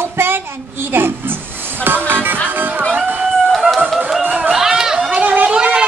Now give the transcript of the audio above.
Open and eat it. Okay na, ready na.